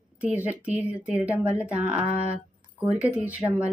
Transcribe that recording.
తీరడం వల్ల, ఆ కోరిక తీర్చడం వల్ల.